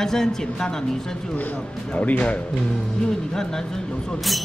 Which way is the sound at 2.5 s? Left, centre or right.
Centre.